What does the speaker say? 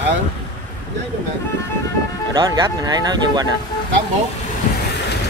Ừ. Giấy luôn nè. Hồi đó anh gấp mình hay nói nhiêu quanh à? 84.